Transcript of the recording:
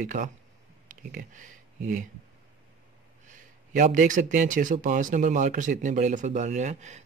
लिखा, ठीक है। ये आप देख सकते हैं 605 नंबर मार्कर से इतने बड़े लफ्ज़ बन रहे हैं।